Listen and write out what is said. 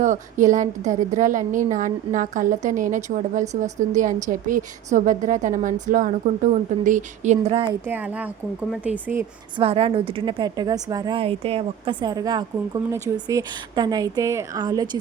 ఇలాంటి దరిద్రాలన్నీ నా కళ్ళతో నేనే చూడవలసి వస్తుంది అని చెప్పి సుభద్ర తన మనసులో అనుకుంటూ ఉంటుంది. ఇంద్ర అయితే అలా ఆ కుంకుమ తీసి స్వర నుదుటిన పెట్టగా స్వర అయితే ఒక్కసారిగా ఆ కుంకుమను చూసి తనైతే ఆలోచిస్తూ.